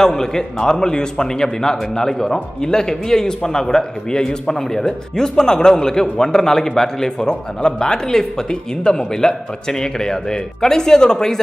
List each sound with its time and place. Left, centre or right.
0.0 s a man's voice: centre